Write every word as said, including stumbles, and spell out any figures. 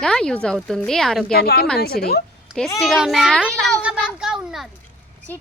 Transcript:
Use అవుతుంది, ఆరోగ్యానికి మంచిది. టేస్టీగా ఉన్నాయా? బంక బంక ఉన్నది.